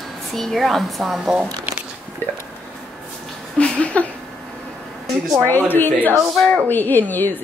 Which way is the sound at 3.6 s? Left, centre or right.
Left.